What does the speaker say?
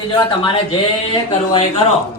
જો તમારે જે કરવું હોય એ કરો.